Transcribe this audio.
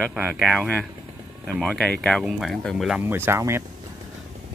Rất là cao ha. Mỗi cây cao cũng khoảng từ 15-16 mét.